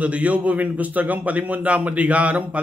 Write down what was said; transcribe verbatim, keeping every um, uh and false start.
யோபுவின் புஸ்தகம் பதிமூன்றாம் அதிகாரம்.